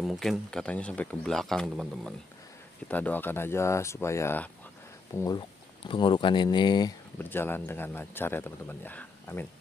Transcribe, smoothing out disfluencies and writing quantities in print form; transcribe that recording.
Mungkin katanya sampai ke belakang teman-teman. Kita doakan aja supaya pengurukan ini berjalan dengan lancar ya teman-teman ya. Amin.